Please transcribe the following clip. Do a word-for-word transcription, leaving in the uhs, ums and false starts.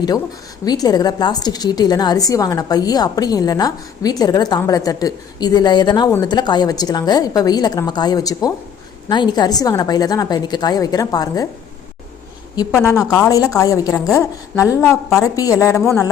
வீட்டில் இருக்கிற plastic sheet இல்லைனா அரிசி வாங்கின பை, அப்படியும் இல்லைனா வீட்டில் இருக்கிற தாம்பழத்தட்டு, இதில் எதனா ஒன்றுத்தில் காய வச்சுக்கலாங்க. இப்போ வெயில நம்ம காய வச்சுப்போம். நான் இன்றைக்கி அரிசி வாங்கின பையில தான் நான் இப்போ இன்றைக்கி காய வைக்கிறேன் பாருங்கள். இப்போ நான் நான் காலையில் காய வைக்கிறேங்க. நல்லா பரப்பி எல்லா இடமும் நல்லா.